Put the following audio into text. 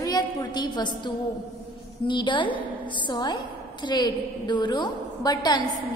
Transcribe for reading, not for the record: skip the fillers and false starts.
જરૂરિયાત પૂરતી વસ્તુઓ: નીડલ, સોય, થ્રેડ, દોરો, બટન્સ.